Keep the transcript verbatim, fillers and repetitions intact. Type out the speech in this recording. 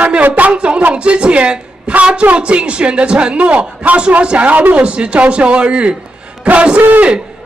还没有当总统之前，他就竞选的承诺，他说想要落实周休二日，可是。